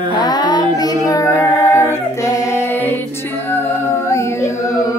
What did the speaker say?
Happy birthday to you.